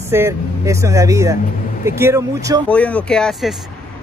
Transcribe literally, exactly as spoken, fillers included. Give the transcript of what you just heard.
Hacer eso en la vida. Te quiero mucho, apoyo en lo que haces.